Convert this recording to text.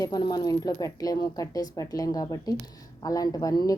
పని మనం ఇంట్లో పెట్టలేము, కట్టేసి పెట్టలేము కాబట్టి అలాంటివన్నీ.